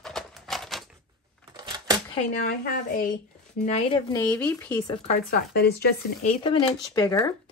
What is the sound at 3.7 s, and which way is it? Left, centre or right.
Speech, left.